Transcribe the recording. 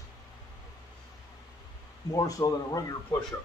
More so than a regular push-up.